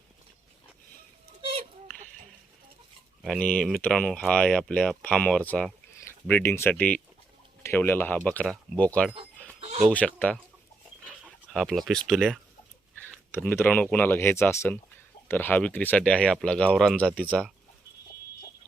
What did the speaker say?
आणि मित्रांनो, हा आहे आपल्या फार्मवरचा ब्रिडिंगसाठी ठेवलेला हा बकरा बोकाड, बघू शकता. हा आपला पिस्तुल्या. तर मित्रांनो, कोणाला घ्यायचा असेल तर हा विक्रीसाठी आहे आपला गावरान जातीचा.